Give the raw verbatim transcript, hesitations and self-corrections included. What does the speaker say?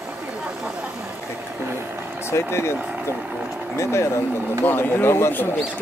結局最低限って言ってもこうメカやなんかのまあ、いろいろ何万とか。